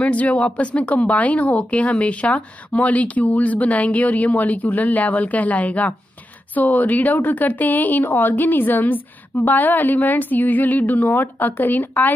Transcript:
जो है वो आपस में कंबाइन होके हमेशा मॉलिक्यूल्स बनाएंगे और ये मॉलिक्यूलर लेवल कहलाएगा। सो रीड आउट करते हैं। In organisms bioelements usually do not occur in